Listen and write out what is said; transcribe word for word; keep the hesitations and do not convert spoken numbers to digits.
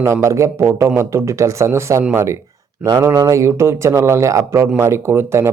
ನಂಬರ್ಗೆ ಫೋಟೋ ಮತ್ತು ಡೀಟೇಲ್ಸನ್ನು ಸೆಂಡ್ ಮಾಡಿ. ನಾನು ನನ್ನ ಯೂಟ್ಯೂಬ್ ಚಾನಲಲ್ಲಿ ಅಪ್ಲೋಡ್ ಮಾಡಿ ಕೊಡುತ್ತೇನೆ.